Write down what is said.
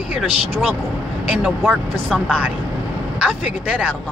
Here to struggle and to work for somebody. I figured that out a long